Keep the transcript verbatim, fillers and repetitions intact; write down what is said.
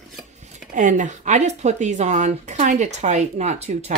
And I just put these on kind of tight, not too tight.